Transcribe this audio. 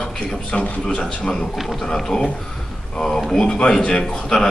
북핵 협상 구도 자체만 놓고 보더라도 모두가 이제 커다란.